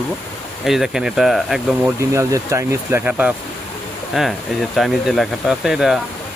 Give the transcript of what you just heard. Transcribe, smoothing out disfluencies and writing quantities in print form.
এই যে দেখেন, এটা একদম অরিজিনাল যে চাইনিজ লেখাটা আছে, হ্যাঁ, এই যে চাইনিজ যে লেখাটা আছে এটা।